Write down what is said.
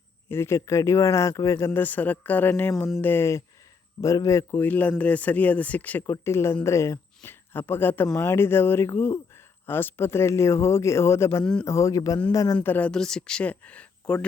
ಇದಕ್ಕೆ ಕಡಿವಾಣ ಹಾಕಬೇಕಂದ್ರೆ ಸರ್ಕಾರನೇ ಮುಂದೆ ಬರಬೇಕು. ಇಲ್ಲಾಂದರೆ ಸರಿಯಾದ ಶಿಕ್ಷೆ ಕೊಟ್ಟಿಲ್ಲಂದರೆ ಅಪಘಾತ ಮಾಡಿದವರಿಗೂ ಆಸ್ಪತ್ರೆಯಲ್ಲಿ ಹೋಗಿ ಬಂದ ನಂತರ ಆದರೂ ಶಿಕ್ಷೆ.